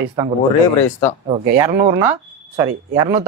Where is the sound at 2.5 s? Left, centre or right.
Centre.